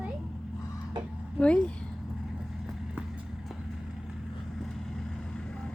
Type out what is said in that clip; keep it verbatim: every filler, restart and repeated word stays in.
Oui.